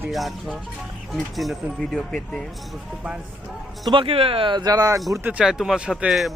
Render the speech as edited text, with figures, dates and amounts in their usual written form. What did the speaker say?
রাখো নিত্য নতুন ভিডিও পেতে, বুঝতে পারছো? তোমাকে যারা ঘুরতে চায় তোমার সাথে।